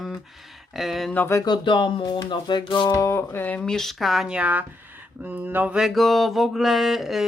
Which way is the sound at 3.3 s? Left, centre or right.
Left.